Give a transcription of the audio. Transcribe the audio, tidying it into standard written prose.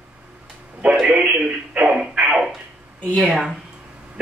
But Haitians come out. Yeah.